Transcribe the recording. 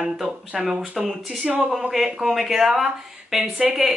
Encantó, o sea, me gustó muchísimo cómo me quedaba. Pensé que